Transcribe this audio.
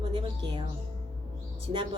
한번 해볼게요. 지난번.